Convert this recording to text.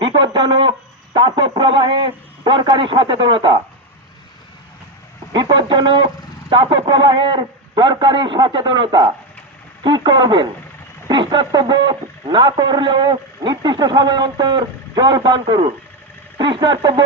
বিপজ্জনক তাপপ্রবাহে দরকারি সচেতনতা। বিপজ্জনক তাপপ্রবাহের দরকারি সচেতনতা। কি করবেন? তৃষ্ণার্ত বোধ না করলেও নির্দিষ্ট সময় অন্তর জল পান করুন। তৃষ্ণার্ত।